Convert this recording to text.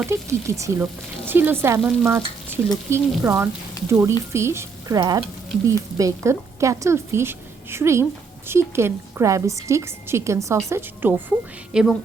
কী কী ছিল? ছিল স্যামন মাছ, ছিল king prawn, dory fish, crab, beef bacon, kettle fish, shrimp, chicken, crab sticks, chicken sausage, tofu এবং